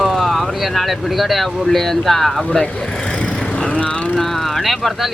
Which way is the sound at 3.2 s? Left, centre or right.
Left.